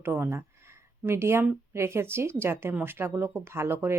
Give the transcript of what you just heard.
না, মিডিয়াম রেখেছি যাতে মশলাগুলো খুব ভালো করে।